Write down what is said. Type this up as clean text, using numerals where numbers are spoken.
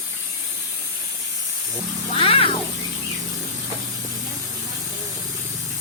ว้าว น่ากินมากเลย